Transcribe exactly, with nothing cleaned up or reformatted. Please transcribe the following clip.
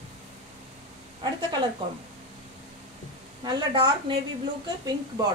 அடுத்த colour combo நல்ல dark navy ப்ளூக்கு pink border.